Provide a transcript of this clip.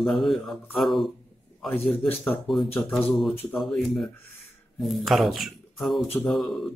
Дагы кароол, ал жерде штат боюнча тазалоочу дагы эме. Кароолчу. Кароолчу дагы.